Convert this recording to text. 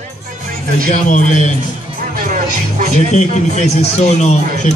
Vediamo le tecniche se sono. C'è.